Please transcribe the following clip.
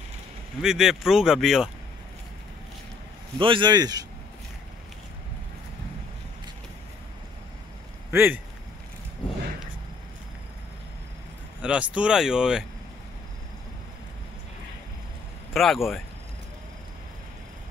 Vidi gde je pruga bila. Dođi da vidiš. Vidi. Rasturaju ove pragove.